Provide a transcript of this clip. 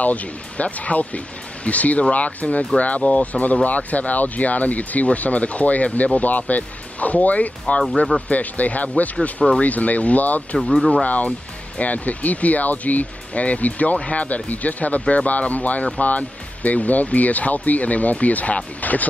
Algae. That's healthy. You see the rocks in the gravel. Some of the rocks have algae on them. You can see where some of the koi have nibbled off it. Koi are river fish. They have whiskers for a reason. They love to root around and to eat the algae. And if you don't have that, if you just have a bare bottom liner pond, they won't be as healthy and they won't be as happy. It's